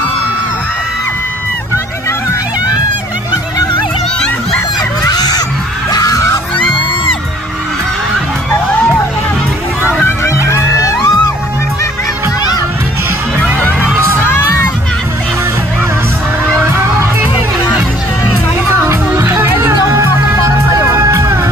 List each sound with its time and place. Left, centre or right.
5.0 s honk: left
5.9 s crowd: left
10.0 s music: left
13.6 s music: left
18.7 s music: right
20.9 s music: right